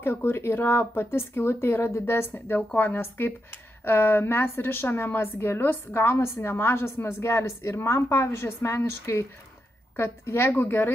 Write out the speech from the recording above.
Kur yra pati skylutė yra didesnė. Dėl ko? Nes kaip mes rišame mazgelius, gaunasi nemažas mazgelis. Ir man, pavyzdžiui, asmeniškai, kad jeigu gerai